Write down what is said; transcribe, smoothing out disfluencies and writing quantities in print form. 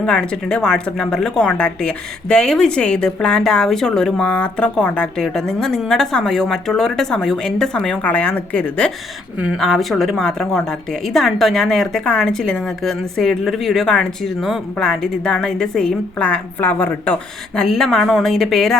കാണിച്ചിട്ടുണ്ട്. വാട്സപ്പ് നമ്പറിൽ കോൺടാക്ട് ചെയ്യുക. ദയവ് ചെയ്ത് പ്ലാന്റ് ആവശ്യമുള്ളവർ മാത്രം കോൺടാക്ട് ചെയ്യട്ടോ. നിങ്ങൾ നിങ്ങളുടെ സമയവും മറ്റുള്ളവരുടെ സമയവും എന്റെ സമയവും കളയാൻ നിൽക്കരുത്. ആവശ്യമുള്ളവർ മാത്രം കോൺടാക്ട് ചെയ്യുക. ഇതാണ് കേട്ടോ ഞാൻ നേരത്തെ കാണിച്ചില്ലേ നിങ്ങൾക്ക് സൈഡിലൊരു വീഡിയോ കാണിച്ചിരുന്നു പ്ലാന്റ്. ഇതാണ് ഇതിന്റെ സെയിം ഫ്ലവർ കേട്ടോ. നല്ല മണമാണ്. ഇതിന്റെ പേര്.